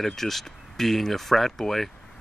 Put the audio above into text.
Of just being a frat boy.